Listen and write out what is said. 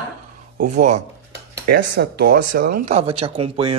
Ô, vó, essa tosse, ela não tava te acompanhando.